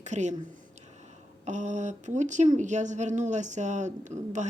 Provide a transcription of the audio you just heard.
Крим. А потім я звернулася в